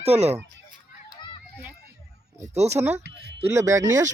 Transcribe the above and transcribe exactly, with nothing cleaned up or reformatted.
তোলো, তুলছো না? তুললে ব্যাগ নিয়ে।